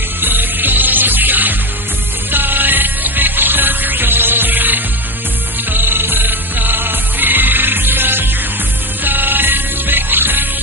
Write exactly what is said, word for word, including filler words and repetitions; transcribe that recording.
(no speech)